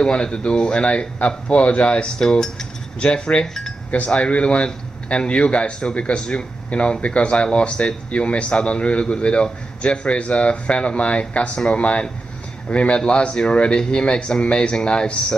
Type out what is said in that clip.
Wanted to do, and I apologize to Jeffrey because I really wanted, and you guys too, because you know, because I lost it, you missed out on really good video. Jeffrey is a friend of mine, customer of mine. We met last year already. He makes amazing knives.